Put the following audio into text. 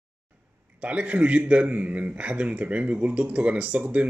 تعليق حلو جدا من أحد المتابعين بيقول: دكتور أنا استخدم.